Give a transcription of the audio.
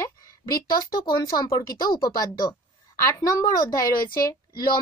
বৃত্তস্থ কোণ সম্পর্কিত উপপাদ্য। 8 নম্বর অধ্যায় রয়েছে।